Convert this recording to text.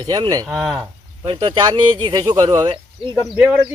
છે એમ ને? હા. પણ તો ચારની જી છે, શું કરું હવે? એ ગમ 2 વર્ષ.